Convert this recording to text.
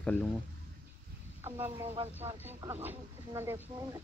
कर लूँगा। अब मैं मोबाइल चार्जिंग पर लगाऊंगी, फिर मैं देखूंगी।